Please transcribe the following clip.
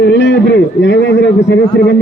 ಎಲ್ಲೇ ಇದ್ರು ಯಾವಾದ್ರೂ ಒಬ್ಬ ಸದಸ್ಯರು ಬಂದು.